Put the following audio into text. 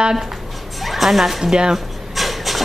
I knocked you down.